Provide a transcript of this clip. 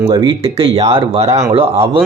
உங்கள் வீட்டுக்கு யார் வராங்களோ.